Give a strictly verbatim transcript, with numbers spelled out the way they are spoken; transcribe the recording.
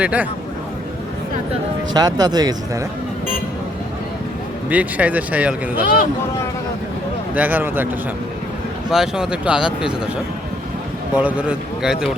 এটা সাত দাঁত হয়ে গেছে, তাই না? বিগ সাইজের সাইয়াল কিন্তু দর্শক, দেখার মতো একটা সাপ। প্রায় সময় একটু আঘাত পেয়েছে দর্শক, বড় করে গাড়িতে।